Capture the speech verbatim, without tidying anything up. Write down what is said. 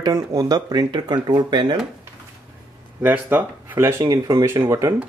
Button on the printer control panel, that's the flashing information button.